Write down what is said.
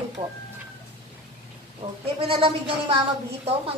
Po. Okay, pinalamig na ni Mama B ito.